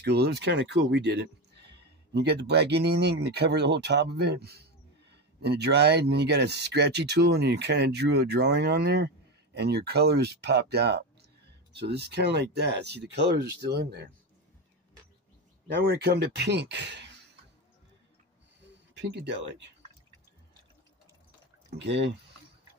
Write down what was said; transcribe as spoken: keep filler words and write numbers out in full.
School. It was kind of cool. We did it. And you got the black Indian ink and to cover the whole top of it. And it dried, and then you got a scratchy tool, and you kind of drew a drawing on there, and your colors popped out. So this is kind of like that. See, the colors are still in there. Now we're gonna come to pink. Pinkadelic. Okay.